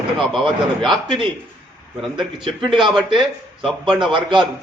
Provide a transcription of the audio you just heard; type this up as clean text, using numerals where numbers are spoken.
ఆ భావజాల వ్యాప్తిని మనందరికీ చెప్పిండు కాబట్టే సబ్బండ వర్గాలు.